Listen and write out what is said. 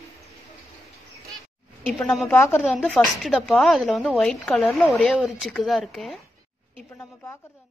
இப்போ நம்ம பார்க்குறது வந்து ஃபஸ்ட்டு டப்பா. அதில் வந்து ஒயிட் கலரில் ஒரே ஒரு சிக்கு தான் இருக்குது. இப்போ நம்ம பார்க்குறது வந்து.